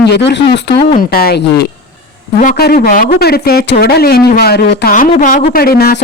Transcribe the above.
ఎదురు చూస్తూ ఉంటాయి. ఒకరు బాగుపడితే చూడలేని వారు తాము బాగుపడినా.